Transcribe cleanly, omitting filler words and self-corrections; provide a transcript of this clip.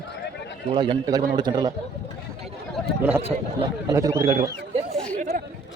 ಏಳ ಎಂಟು ಗಾಡಿ ಬಂದು ನೋಡಿ ಜನರಲ್ಲ. ಇವೆಲ್ಲ ಹಚ್ಚ ಅಲ್ಲ ಅಲ್ಲಿ ಹಚ್ಚಿದ ಕುದುರೆ ಗಾಡಿ.